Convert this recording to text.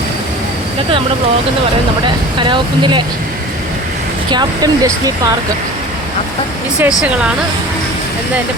ഇന്നത്തെ നമ്മുടെ വ്ളോഗ് എന്ന് പറയുന്നത് നമ്മുടെ കനകക്കുന്നിലെ ക്യാപ്റ്റൻ രശ്മി പാർക്ക് വിശേഷങ്ങളാണ്. എന്ന് എന്റെ.